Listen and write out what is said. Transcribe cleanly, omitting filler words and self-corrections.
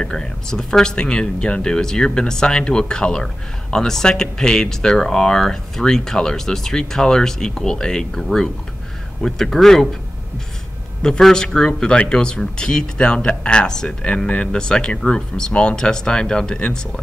Diagram. So the first thing you're going to do is you've been assigned to a color. On the second page there are three colors. Those three colors equal a group. With the group, the first group like goes from teeth down to acid, and then the second group from small intestine down to insulin.